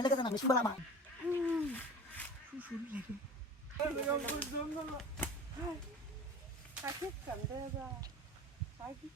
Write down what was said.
লেগেছে না মেশিন বালা।